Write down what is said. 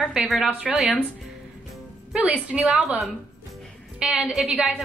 Our favorite Australians released a new album. And if you guys have